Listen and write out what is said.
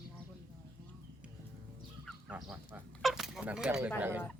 ມາ ມາ ມາ ກຳລັงแซ่บเลยขนาดนี้.